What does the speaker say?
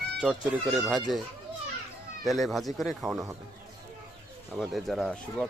চচ্চড়ি করে ভাজে, তেলে ভাজি করে খাওয়ানো হবে। আমাদের যারা শুভ।